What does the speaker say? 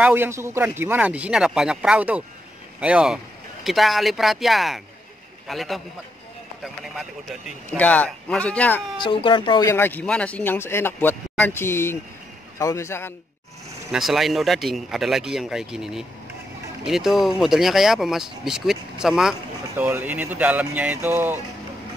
Perahu yang seukuran gimana? Di sini ada banyak perahu tuh. Ayo, kita alih perhatian. Alih tuh. Sedang menikmati odading. Enggak, maksudnya seukuran perahu yang kayak gimana sih yang enak buat mancing. Kalau misalkan, nah selain odading ada lagi yang kayak gini nih. Ini tuh modelnya kayak apa, Mas? Biskuit sama. Betul, ini tuh dalamnya itu.